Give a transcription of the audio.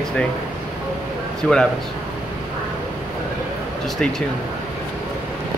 Day. See what happens. Just stay tuned.